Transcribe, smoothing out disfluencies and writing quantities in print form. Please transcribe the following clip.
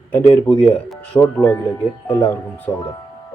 എന്റെ ഒരു പുതിയ ഷോർട്ട് ബ്ലോഗിലേക്ക് എല്ലാവർക്കും സ്വാഗതം.